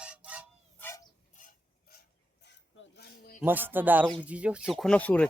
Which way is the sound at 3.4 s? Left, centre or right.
Centre.